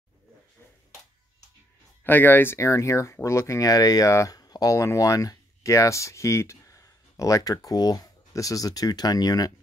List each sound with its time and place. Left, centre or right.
2.0 s speech: left